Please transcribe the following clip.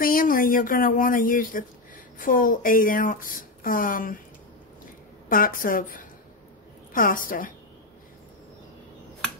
Family, you're going to want to use the full 8-ounce box of pasta.